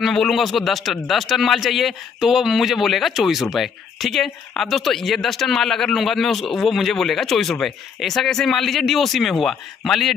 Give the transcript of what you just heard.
मैं बोलूँगा उसको 10 टन माल चाहिए तो वो मुझे बोलेगा 24 रुपये, ठीक है। अब दोस्तों ये 10 टन माल अगर लूँगा तो मैं वो मुझे बोलेगा 24 रुपये। ऐसा कैसे मान लीजिए DOC में हुआ, मान लीजिए।